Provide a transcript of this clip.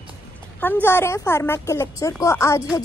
हम जा रहे हैं फार्मैक के लेक्चर को। आज है।